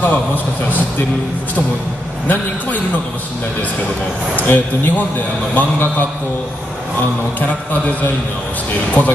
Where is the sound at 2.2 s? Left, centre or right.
Left.